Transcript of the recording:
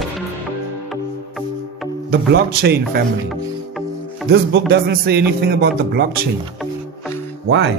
The blockchain family. This book doesn't say anything about the blockchain. Why?